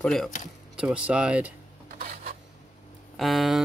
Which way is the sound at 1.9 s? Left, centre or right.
Right.